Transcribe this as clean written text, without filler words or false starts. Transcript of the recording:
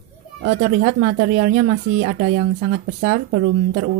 Terlihat materialnya masih ada yang sangat besar, belum terurai.